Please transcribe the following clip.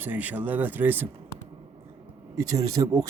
İnşallah. Evet reisim. İçerisi hep.